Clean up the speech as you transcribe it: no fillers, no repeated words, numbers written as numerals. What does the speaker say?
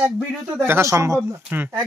এক ভিডিওতে দেখা সম্ভব না।